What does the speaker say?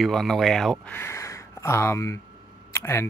On the way out. And